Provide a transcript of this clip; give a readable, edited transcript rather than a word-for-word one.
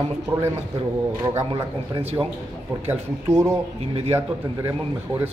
Problemas, pero rogamos la comprensión porque al futuro inmediato tendremos mejores.